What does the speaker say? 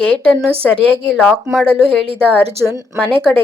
ಗೇಟನ್ನು ಸರಿಯಾಗಿ ಲಾಕ್ ಮಾಡಲು ಹೇಳಿದ ಅರ್ಜುನ್ ಮನೆ ಕಡೆಗೆ.